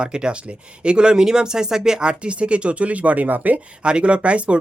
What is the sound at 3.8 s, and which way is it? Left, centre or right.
Speech, right.